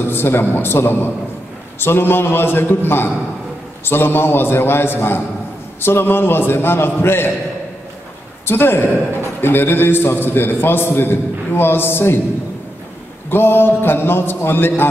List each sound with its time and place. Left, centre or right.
0.0 s a man's voice: left
8.5 s a man's voice: left
13.3 s a man's voice: left